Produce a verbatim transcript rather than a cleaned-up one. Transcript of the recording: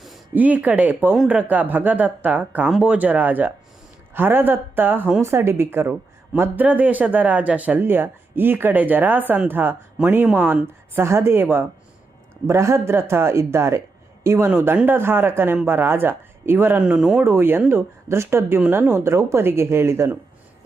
ಈ ಕಡೆ ಪೌಂಡ್ರಕ ಭಗದತ್ತ ಕಾಂಬೋಜರಾಜ, ಹರದತ್ತ ಹಂಸಡಿಬಿಕರು, ಮದ್ರದೇಶದ ರಾಜ ಶಲ್ಯ, ಈ ಕಡೆ ಜರಾಸಂಧ, ಮಣಿಮಾನ್, ಸಹದೇವ, ಬೃಹದ್ರಥ ಇದ್ದಾರೆ. ಇವನು ದಂಡಧಾರಕನೆಂಬ ರಾಜ. ಇವರನ್ನು ನೋಡು ಎಂದು ಧೃಷ್ಟದ್ಯುಮ್ನನು ದ್ರೌಪದಿಗೆ ಹೇಳಿದನು.